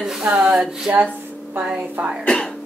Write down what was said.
Death by fire.